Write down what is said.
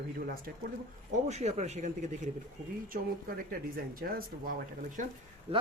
Video last add করে দেবো, অবশ্যই আপনারা সেখান থেকে দেখে নেবেন। খুবই চমৎকার একটা design, just wow একটা কালেকশন।